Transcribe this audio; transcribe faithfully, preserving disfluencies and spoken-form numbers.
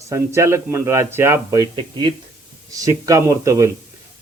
संचालक मंडळाच्या बैठकीत शिक्कामोर्तब होईल.